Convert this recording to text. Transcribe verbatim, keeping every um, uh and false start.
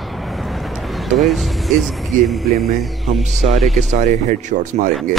तो गाइस इस game play में हम सारे के सारे हेडशॉट्स मारेंगे।